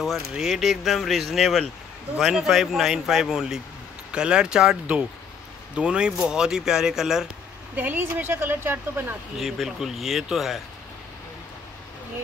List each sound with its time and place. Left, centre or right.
0.3 s speech: centre
7.7 s speech: right
9.4 s speech: centre